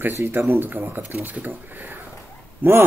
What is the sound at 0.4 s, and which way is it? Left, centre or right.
Speech, right.